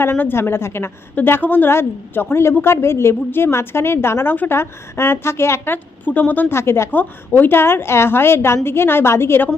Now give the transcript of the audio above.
ফেলানোর ঝামেলা থাকে না। তো দেখো বন্ধুরা, যখনই লেবু কাটবে, লেবুর যে মাঝখানে দানার অংশটা থাকে, একটা ফুটো মতন থাকে, দেখো ওইটার হয় ডান দিকে নয় বাঁদিকে এরকম।